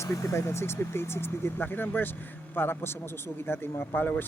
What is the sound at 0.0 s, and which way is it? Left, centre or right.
A man's voice, left.